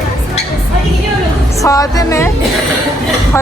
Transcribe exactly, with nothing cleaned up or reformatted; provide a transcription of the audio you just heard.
Sade mi?